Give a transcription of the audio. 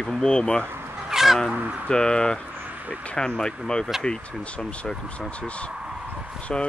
Even warmer, and it can make them overheat in some circumstances. So.